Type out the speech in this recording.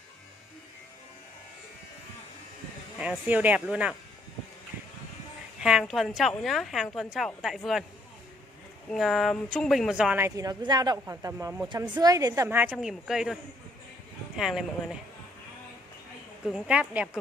Hàng siêu đẹp luôn ạ. Hàng thuần chậu nhá, hàng thuần chậu tại vườn. Trung bình một giò này thì nó cứ dao động khoảng tầm 150 đến tầm 200.000 một cây thôi. Hàng này mọi người này. Cứng cáp đẹp cực.